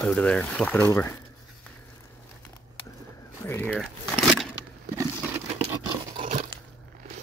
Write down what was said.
Out of there, flip it over. Right here.